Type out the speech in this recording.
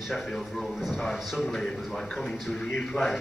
Sheffield for all this time, suddenly it was like coming to a new place.